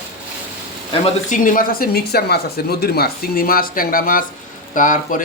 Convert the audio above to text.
এর মধ্যে চিংড়ি মাছ আছে, মিক্সার মাছ আছে, নদীর মাছ, চিংড়ি মাছ, ট্যাংরা মাছ, তারপরে।